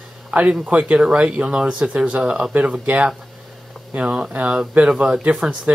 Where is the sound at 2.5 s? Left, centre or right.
Right.